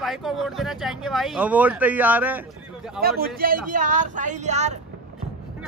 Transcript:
भाई को वोट देना चाहेंगे भाई। वोट तैयार है। बुझ जाएगी यार साहिल यार।